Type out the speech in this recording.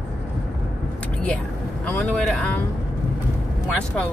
Yeah, I'm on the way to wash clothes.